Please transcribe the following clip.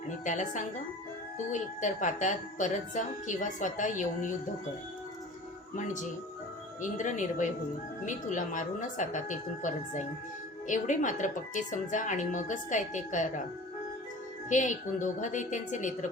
आणि त्याला सांगा, तू एकतर पाताळात परत जा किंवा स्वतः येऊन युद्ध कर, म्हणजे इंद्र निर्भय होईल. मी तुला मारूनच आता तेथून परत जाईन, एवढे मात्र पक्के समजा आणि मगच काय ते करा. हे ऐकून दोघा दैत्यांचे नेत्र.